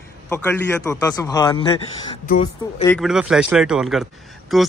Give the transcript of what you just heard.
पकड़ लिया तोता सुभान ने। दोस्तों एक मिनट में flash light on कर। दोस्तों।